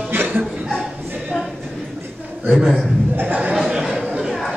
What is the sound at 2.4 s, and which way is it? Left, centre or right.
Speech, centre.